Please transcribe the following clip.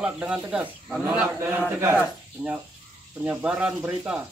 Menolak dengan tegas. Menolak dengan tegas. Penyebaran berita.